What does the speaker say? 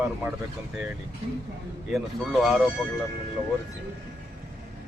ಮಾಡಬೇಕು ಅಂತ ಹೇಳಿ ಏನು ಸುಳ್ಳು ಆರೋಪಗಳನ್ನೆಲ್ಲ ಹೊರಿಸಿ.